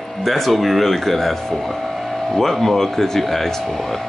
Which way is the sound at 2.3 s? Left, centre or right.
Centre.